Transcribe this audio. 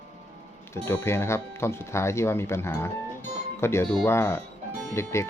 จะจบเพลงนะครับ ท่อนสุดท้ายที่ว่ามีปัญหา ก็เดี๋ยวดูว่าเด็กๆ